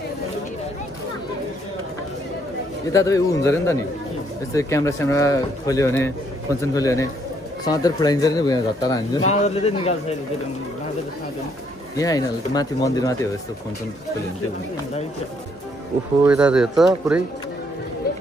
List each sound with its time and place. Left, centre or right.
2.9 s a man's voice: centre
12.0 s a man's voice: centre
16.3 s speech: centre